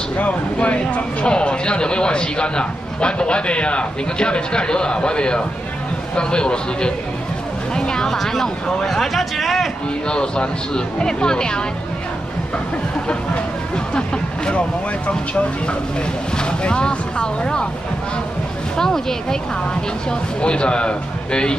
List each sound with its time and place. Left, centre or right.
0.6 s speech: left; by 9.7 s centre
10.0 s speech: left
13.9 s vehicle: left
16.3 s speech: left
18.8 s speech: centre
19.7 s speech: left